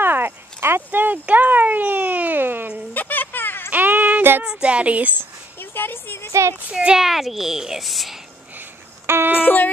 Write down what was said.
Are at the garden. And that's Daddy's. You've got to see this That's picture. Daddy's. And